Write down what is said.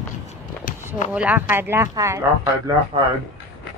So, lakad, lakad. Lakad, lakad.